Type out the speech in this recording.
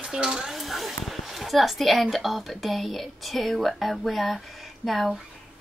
So that's the end of day two. We are now